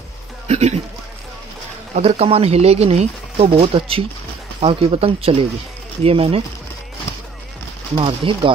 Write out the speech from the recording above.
अगर कमान हिलेगी नहीं तो बहुत अच्छी आपकी पतंग चलेगी। ये मैंने मार दी।